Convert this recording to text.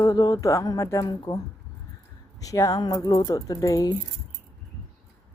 Luluto ang madam ko. Siya ang magluto today.